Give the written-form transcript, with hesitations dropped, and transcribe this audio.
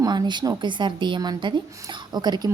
మానిష్ను ఒకేసారి తీయమంటది. ఒకరికి.